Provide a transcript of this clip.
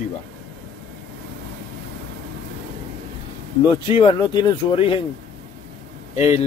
Los chivas no tienen su origen en